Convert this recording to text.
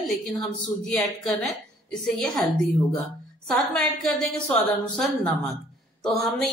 लेकिन हम सूजी ऐड कर रहे हैं, इससे ये हेल्दी होगा। साथ में ऐड कर देंगे स्वाद अनुसार नमक। तो हमने